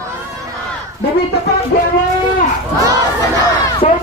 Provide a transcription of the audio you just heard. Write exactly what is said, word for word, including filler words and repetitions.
David tapa kianga.